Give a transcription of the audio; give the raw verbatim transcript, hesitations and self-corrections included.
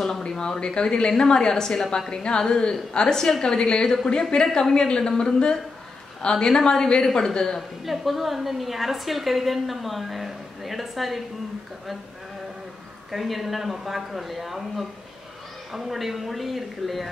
சொல்ல முடியுமா? அவருடைய கவிதைகளை என்ன மாதிரி அரசியலை பார்க்குறீங்க? அது அரசியல் கவிதைகளை எழுதக்கூடிய பிற கவிஞர்களிடமிருந்து அது என்ன மாதிரி வேறுபடுது அப்படின்னு? இல்லை, பொதுவாக வந்து நீங்கள் அரசியல் கவிதைன்னு நம்ம இடதுசாரி கவிஞர்கள்லாம் நம்ம பார்க்குறோம் இல்லையா, அவங்க அவங்களுடைய மொழி இருக்கு இல்லையா?